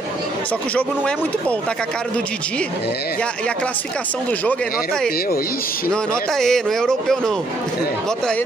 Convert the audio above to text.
Só que o jogo não é muito bom, tá com a cara do Didi. É. E a classificação do jogo é nota E. Ixi, não, é nota E, não é europeu não. É. Nota E.